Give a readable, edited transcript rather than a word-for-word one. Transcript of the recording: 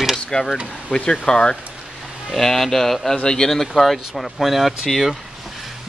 Discovered with your car. And as I get in the car, I just want to point out to you